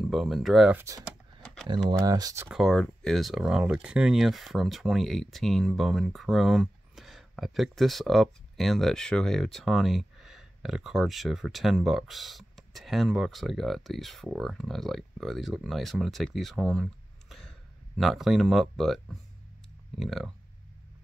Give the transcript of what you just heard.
Bowman Draft. And last card is a Ronald Acuna from 2018 Bowman Chrome. I picked this up and that Shohei Ohtani at a card show for 10 bucks. 10 bucks I got these for. And I was like, boy, these look nice. I'm going to take these home and not clean them up, but, you know,